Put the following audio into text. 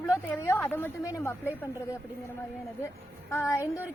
எவ்வளோ தேவையோ அதை மட்டுமே நம்ம அப்ளை பண்ணுறது அப்படிங்கிற மாதிரியானது. எந்த ஒரு